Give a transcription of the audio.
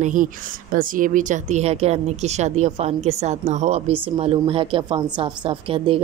नहीं, बस ये भी चाहती है कि अन्नी की शादी अफ़ान के साथ ना हो। अब इसे मालूम है कि अफ़ान साफ साफ कह देगा।